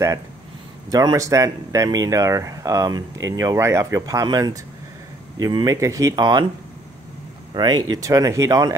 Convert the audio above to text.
Thermostat, that means in your right of your apartment, you make a heat on, right? You turn the heat on.